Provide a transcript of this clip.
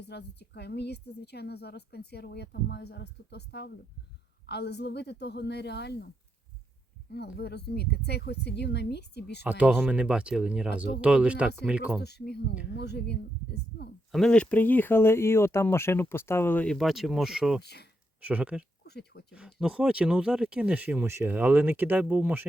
Зразу тікає. Ми їсти, звичайно, зараз консерву я там маю, зараз тут оставлю. Але зловити того нереально. Ну, ви розумієте, цей хоч сидів на місці більш-менш. А того ми не бачили ні разу. То лише так Один раз він мельком. просто шмігнув. Може він, ну, А ми лише приїхали і отам машину поставили і бачимо, що. Кушать хоче. Що кажеш? Кушать хоче, бачиш. Ну хоче, ну зараз кинеш йому ще, але не кидай, бо в машину.